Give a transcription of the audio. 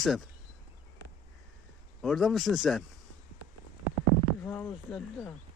Sen? Orada mısın sen? Fanus nerede?